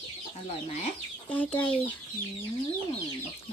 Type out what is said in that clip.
อร่อยไหม อร่อย อืม